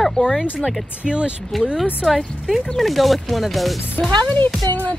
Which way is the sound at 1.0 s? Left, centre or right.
Right.